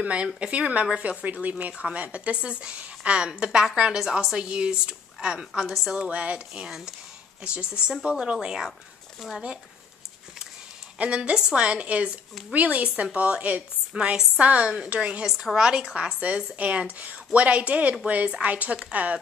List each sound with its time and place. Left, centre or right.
0.0 s a woman's voice: right
1.2 s a woman's voice: right; by 6.0 s centre
6.0 s a woman's voice: right
9.2 s speech: centre
11.0 s a woman's voice: right
13.9 s a woman's voice: centre
15.2 s a woman's voice: centre; by 19.1 s right